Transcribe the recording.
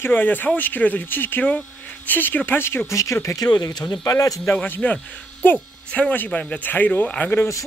km 아니라 4, 50km에서 6, 70km, 70km, 80km, 90km, 100km 되고 점점 빨라진다고 하시면 꼭 사용하시기 바랍니다. 자이로. 안 그러면.